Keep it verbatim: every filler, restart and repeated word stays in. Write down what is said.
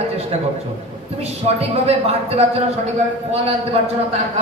চেষ্টা করছো, তুমি সঠিকভাবে বাড়তে পারছো না, সঠিকভাবে ফল আনতে পারছো না, তার।